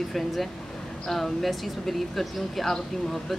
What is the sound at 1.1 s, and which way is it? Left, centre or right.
Speech, centre.